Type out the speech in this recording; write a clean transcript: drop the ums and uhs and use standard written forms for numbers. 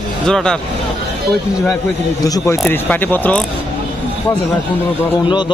জোড়াটার? 35 ভাই, 35। 235। পাটিপত্র? কত ভাই? 15 10। 15।